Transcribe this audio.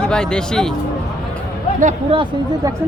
কি ভাই দেশি? না, পুরা সেই যে দেখছেন।